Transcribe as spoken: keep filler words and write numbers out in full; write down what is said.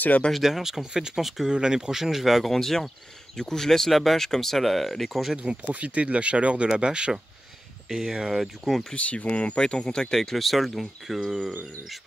C'est la bâche derrière parce qu'en fait je pense que l'année prochaine je vais agrandir. Du coup je laisse la bâche comme ça la, les courgettes vont profiter de la chaleur de la bâche. Et euh, du coup en plus ils vont pas être en contact avec le sol, donc euh, je